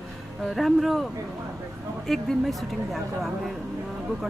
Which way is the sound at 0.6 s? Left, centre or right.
Centre.